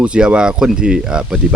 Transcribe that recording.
เสียว่าคนที่ปฏิบัติ